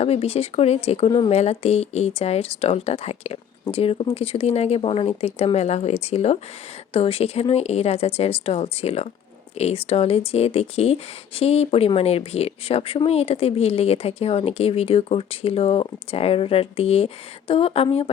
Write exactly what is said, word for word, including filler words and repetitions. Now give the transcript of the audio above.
তবে বিশেষ করে যে কোনো মেলাতেই এই চায়ের স্টলটা থাকে। যেরকম কিছুদিন আগে বনানীতে একটা মেলা হয়েছিল, তো সেখানেও এই রাজা চায়ের স্টল ছিল। এই স্টলে যেয়ে দেখি সেই পরিমাণের ভিড়, সবসময় এটাতে ভিড় লেগে থাকে। অনেকেই ভিডিও করছিল চায়ের অর্ডার দিয়ে, তো আমিও।